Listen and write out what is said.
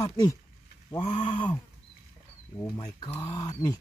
นี่ ว้าว Oh my god นี่